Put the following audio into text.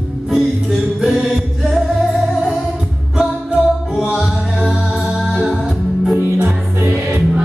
Nitembeje kwako Bwana.